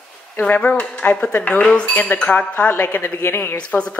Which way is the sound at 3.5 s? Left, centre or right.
Left.